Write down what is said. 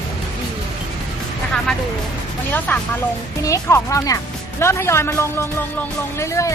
ดี นะคะ มาดูวันนี้เราสั่งมาลงทีนี้ของเราเนี่ยเริ่มทยอยมาลงลงลงลงลงเรื่อยๆ